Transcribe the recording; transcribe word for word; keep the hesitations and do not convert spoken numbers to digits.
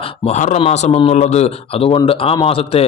മുഹറം മാസം എന്നുള്ളത്. അതുകൊണ്ട് ആ മാസത്തെ.